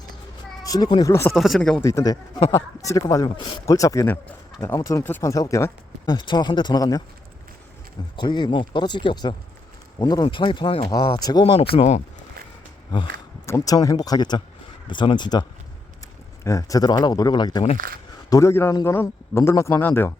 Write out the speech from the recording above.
실리콘이 흘러서 떨어지는 경우도 있던데 실리콘 맞으면 골치 아프겠네요. 네, 아무튼 표지판 세워볼게요. 차 한 대 더 나갔네요. 거의 뭐 떨어질 게 없어요. 오늘은 편하게 편하게. 아, 제거만 없으면 엄청 행복하겠죠. 근데 저는 진짜 제대로 하려고 노력을 하기 때문에, 노력이라는 거는 놈들만큼 하면 안 돼요.